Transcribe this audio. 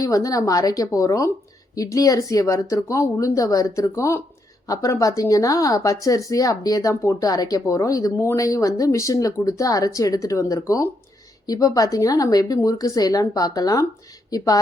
வந்து நம்ம அரைக்க போகிறோம். இட்லி அரிசியை வறுத்துருக்கோம், உளுந்தை வறுத்துருக்கோம். அப்புறம் பார்த்திங்கன்னா பச்சரிசியை அப்படியே தான் போட்டு அரைக்க போகிறோம். இது மூணையும் வந்து மிஷினில் கொடுத்து அரைச்சி எடுத்துகிட்டு வந்திருக்கோம். இப்போ பார்த்தீங்கன்னா நம்ம எப்படி முறுக்கு செய்யலான்னு பார்க்கலாம். இப்போ.